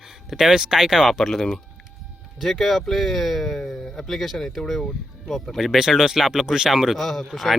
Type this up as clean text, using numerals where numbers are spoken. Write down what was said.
तर त्यावेळेस काय काय वापरलं तुम्ही? जे काही आपले ॲप्लिकेशन आहे तेवढे वापर. म्हणजे बेसल डोसला आपलं कृषी अमृत. हा, कृषी.